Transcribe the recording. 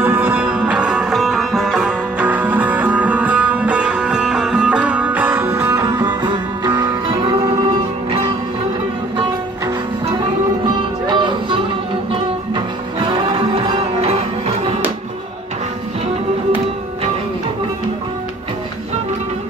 (no speech)